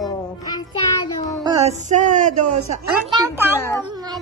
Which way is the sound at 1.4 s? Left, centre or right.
Centre.